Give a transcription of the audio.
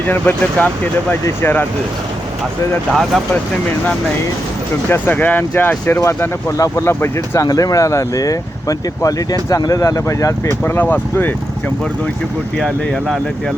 नियोजनबद्ध काम केलं पाहिजे शहराचं. असं जर 10-10 प्रश्न मिळणार नाही. तुमच्या सगळ्यांच्या आशीर्वादानं कोल्हापूरला बजेट चांगलं मिळालं आले, पण ते क्वालिटी आणि चांगलं झालं पाहिजे. आज पेपरला वाचतोय, 100-200 कोटी आले, ह्याला आलं, त्याला.